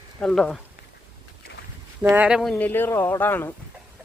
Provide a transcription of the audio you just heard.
കണ്ടോ, നേരെ മുന്നിൽ റോഡാണ്.